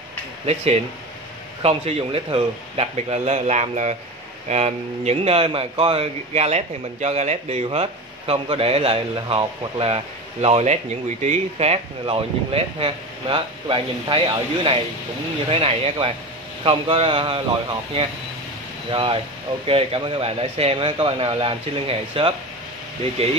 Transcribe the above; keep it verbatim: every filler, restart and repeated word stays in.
Led xịn, không sử dụng led thường, đặc biệt là làm là à, những nơi mà có ga led thì mình cho ga led đều hết, không có để lại là hột hoặc là lòi led những vị trí khác, lòi những led ha. Đó, các bạn nhìn thấy ở dưới này cũng như thế này nha các bạn, không có lòi hột nha. Rồi, ok, cảm ơn các bạn đã xem. Có bạn nào làm xin liên hệ shop, địa chỉ.